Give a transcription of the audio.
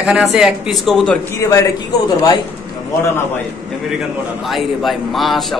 এখানে আছে এক পিস কবুতর। কি রে ভাই, এটা কি কবুতর ভাই? মডার্না ভাই, আমেরিকান মডার্না। ভাই রে ভাই, মাশাআল্লাহ।